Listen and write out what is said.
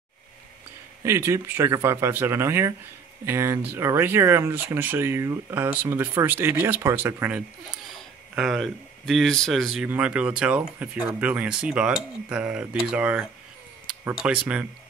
Hey YouTube, Striker5570 here, and right here I'm just going to show you some of the first ABS parts I printed. These, as you might be able to tell if you're building a Ceebot, these are replacement